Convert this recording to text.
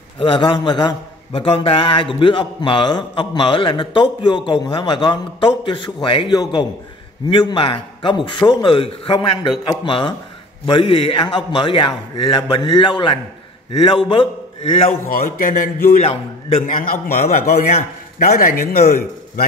Bà con ta ai cũng biết ốc mỡ là nó tốt vô cùng phải không bà con, nó tốt cho sức khỏe vô cùng. Nhưng mà có một số người không ăn được ốc mỡ, bởi vì ăn ốc mỡ vào là bệnh lâu lành, lâu bớt, lâu khỏi, cho nên vui lòng đừng ăn ốc mỡ bà con nha. Đó là những người và.